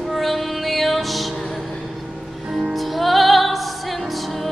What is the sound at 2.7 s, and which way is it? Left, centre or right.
Music, centre.